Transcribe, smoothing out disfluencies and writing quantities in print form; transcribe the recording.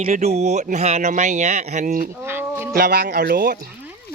ฤดูหาหน่อไม้เนี้ยหัน ระวังเอาโลด